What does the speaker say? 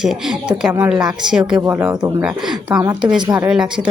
তো কেমন লাগছে ওকে বলো তোমরা। তো আমার তো বেশ ভালোই লাগছে। তো।